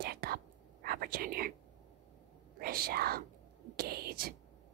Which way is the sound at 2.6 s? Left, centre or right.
Right.